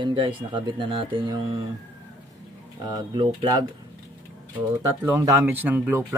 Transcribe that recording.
Yun guys, nakabit na natin yung glow plug. So tatlo ang damage ng glow plug.